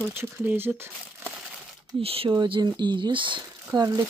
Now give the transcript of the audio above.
Точек лезет. Еще один ирис. Карлик.